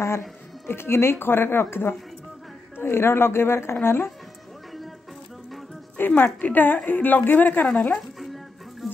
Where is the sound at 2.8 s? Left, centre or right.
Left.